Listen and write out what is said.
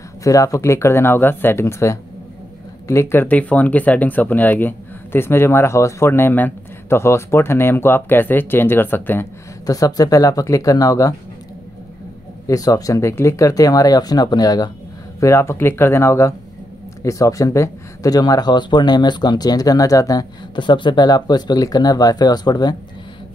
फिर आपको क्लिक कर देना होगा सेटिंग्स पे। क्लिक करते ही फ़ोन की सेटिंग्स ओपन हो जाएगी। तो इसमें जो हमारा हॉटस्पॉट नेम है, तो हॉटस्पॉट नेम को आप कैसे चेंज कर सकते हैं, तो सबसे पहले आपको क्लिक करना होगा इस ऑप्शन पे। क्लिक करते ही हमारा ये ऑप्शन ओपन हो जाएगा। फिर आपको क्लिक कर देना होगा इस ऑप्शन पे। तो जो हमारा हॉटस्पॉट नेम है उसको हम चेंज करना चाहते हैं, तो सबसे पहले आपको इस पर क्लिक करना है वाईफाई हॉटस्पॉट पे।